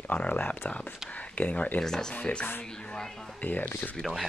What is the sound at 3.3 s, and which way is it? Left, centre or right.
Speech, left.